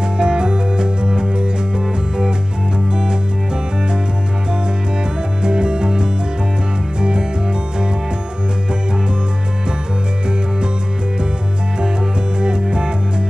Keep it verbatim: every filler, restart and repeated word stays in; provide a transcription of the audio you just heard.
(no speech)